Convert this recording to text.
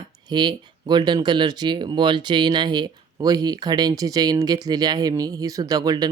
हे गोल्डन कलरची ball chain आहे व ही खड्यांची चेन घेतलेली आहे मी, ही सुद्धा गोल्डन.